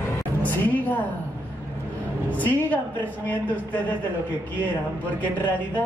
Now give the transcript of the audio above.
Sigan presumiendo ustedes de lo que quieran, porque en realidad.